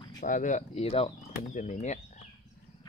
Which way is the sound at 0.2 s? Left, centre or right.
Left.